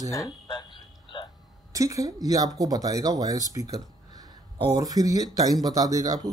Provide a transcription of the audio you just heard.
है, ठीक है, ये आपको बताएगा वॉइस स्पीकर, और फिर ये टाइम बता देगा आपको।